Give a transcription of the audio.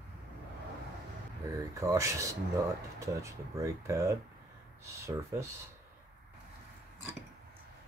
Very cautious not to touch the brake pad surface.